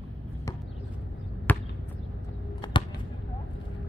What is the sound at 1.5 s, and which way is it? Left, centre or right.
Chop, centre.